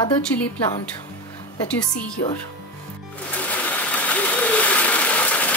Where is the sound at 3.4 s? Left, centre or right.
Centre.